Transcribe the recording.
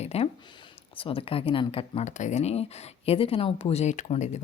ಇದೆ. ಸೊ ಅದಕ್ಕಾಗಿ ನಾನು ಕಟ್ ಮಾಡ್ತಾಯಿದ್ದೀನಿ. ಎದಕ್ಕೆ ನಾವು ಪೂಜೆ ಇಟ್ಕೊಂಡಿದ್ದೀವಿ?